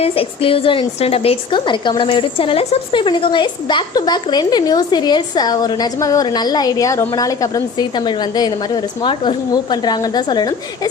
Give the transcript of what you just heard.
Exclusive and instant அப்டேட்ஸ்க்கு மறக்காம நம்ம YouTube சேனலை சப்ஸ்கிரைப் பண்ணிக்கோங்க. S, back to back ரெண்டு நியூ சீரியல்ஸ். ஒரு நிஜமாவே ஒரு நல்ல ஐடியா. ரொம்ப நாளைக்கு அப்புறம் ஜீ தமிழ் வந்து இந்த மாதிரி ஒரு smart work move பண்ணுறாங்கன்னு தான் சொல்லணும். எஸ்.